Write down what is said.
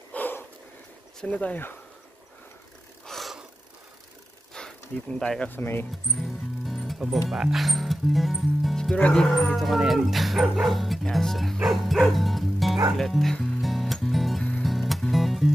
Saan na tayo? Dito na tayo sa may pababa. Siguro dito ko na yan. Yes. Ulit.